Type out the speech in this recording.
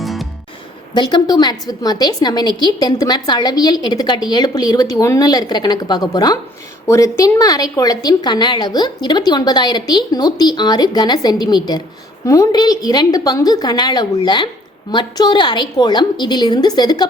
Welcome to maths with Mathesh. நம்ம இன்னைக்கு 10th maths அளவியல் எடுத்துக்காட்டு 7.21 இருக்கிற கணக்கு பார்க்க போகிறோம். ஒரு திண்ம அரைக்கோளத்தின் கன அளவு 29,106 கன சென்டிமீட்டர். 2/3 பங்கு கன அளவுள்ள மற்றொரு அரைக்கோளம் இதிலிருந்து செதுக்க.